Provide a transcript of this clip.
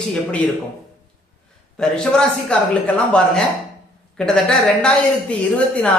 எப்படி இருக்கும்? இப்ப ரிஷபராசிக்காரர்களுக்கெல்லாம் பாருங்க, கிட்டத்தட்ட 2024.